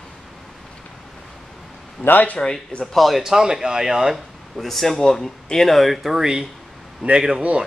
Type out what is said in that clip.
Nitrate is a polyatomic ion with a symbol of NO3 -1.